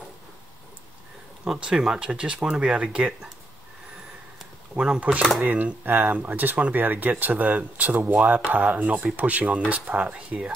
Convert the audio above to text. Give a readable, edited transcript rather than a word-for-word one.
Not too much, I just want to be able to get, when I'm pushing it in, I just want to be able to get to the wire part and not be pushing on this part here.